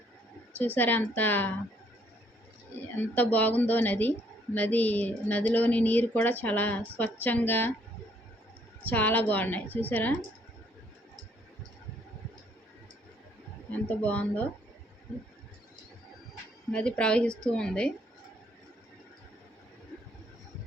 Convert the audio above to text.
చూసారా ఎంత బాగుందో నది. నదిలోని నీరు కూడా చాలా స్వచ్ఛంగా చాలా బాగున్నాయి. చూసారా ఎంత బాగుందో, నది ప్రవహిస్తూ ఉంది.